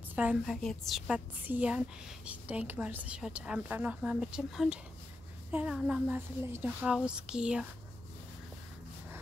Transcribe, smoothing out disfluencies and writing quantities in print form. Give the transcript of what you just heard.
Zweimal jetzt spazieren. Ich denke mal, dass ich heute Abend auch nochmal mit dem Hund dann auch nochmal vielleicht noch rausgehe.